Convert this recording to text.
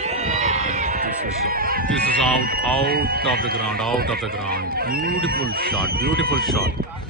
This is out of the ground, out of the ground. Beautiful shot, beautiful shot.